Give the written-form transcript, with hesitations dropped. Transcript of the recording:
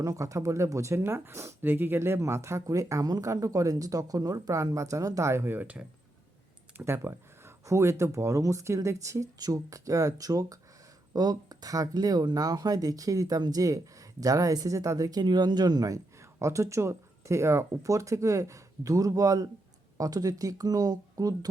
কোনো কথা বললে বোঝেন না, রেগে গেলে মাথা কুড়ে এমন কাণ্ড করেন যে তখন ওর প্রাণ বাঁচানো দায় হয়ে ওঠে। তারপর এ তো বড় মুশকিল দেখছি। চোখ চোখ ও থাকলেও না হয় দেখিয়ে দিতাম যে যারা এসেছে তাদেরকে নিরঞ্জন নয়, অথচ উপর থেকে দুর্বল, অথচ তীক্ষ্ণ ক্রুদ্ধ।